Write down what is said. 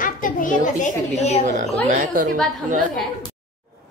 आप तो भैया को देख मोटी सी बिंदी बना दो, मैं उसके बाद हम लोग हैं।